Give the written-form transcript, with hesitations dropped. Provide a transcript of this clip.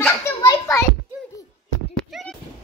The white button.